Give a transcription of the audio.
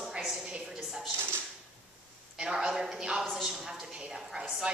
A price to pay for deception. And the opposition will have to pay that price. So I